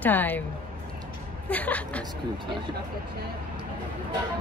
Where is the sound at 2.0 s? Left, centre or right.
Centre.